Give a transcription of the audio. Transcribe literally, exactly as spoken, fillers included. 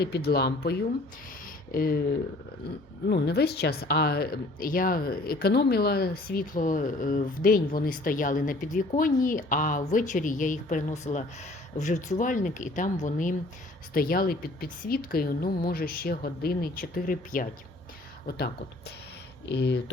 Під лампою. Е, Ну, не весь час, а я економила світло. Е, Вдень вони стояли на підвіконні, а ввечері я їх переносила в живцювальник, і там вони стояли під підсвіткою, ну, може, ще години чотири-п'ять. Отак от.